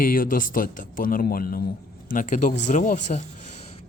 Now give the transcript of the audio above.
Її достать так по-нормальному. Накидок зривався.